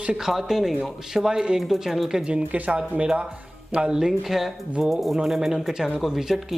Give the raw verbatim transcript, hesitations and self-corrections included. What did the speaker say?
सिखाते नहीं हो, सिवाय एक दो चैनल के जिनके साथ मेरा लिंक है, वो उन्होंने मैंने उनके चैनल को विजिट किया।